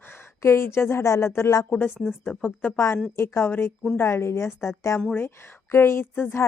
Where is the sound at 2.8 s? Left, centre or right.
Left.